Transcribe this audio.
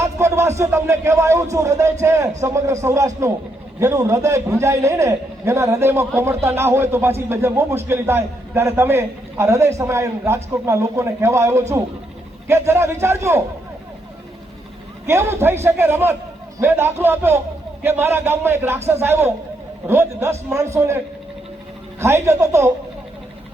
રાજકોટ વાસીઓ, તમને કહેવા આવ્યું છું, હૃદય છે સમગ્ર સૌરાષ્ટ્રનું, જેનું હૃદય ભીંજાય નહીં ને, જેના હૃદયમાં કોમળતા ના હોય તો પાછી બધે બહુ મુશ્કેલી થાય. ત્યારે તમે આ હૃદય સમય રાજકોટના લોકોને કહેવા આવ્યો છું કે જરા વિચારજો, કેવું થઈ શકે રમત. મેં દાખલો આપ્યો કે મારા ગામમાં એક રાક્ષસ આવ્યો, રોજ 10 માણસોને ખાઈ જતો હતો.